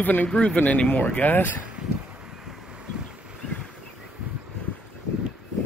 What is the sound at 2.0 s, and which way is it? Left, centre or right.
Vehicle, centre.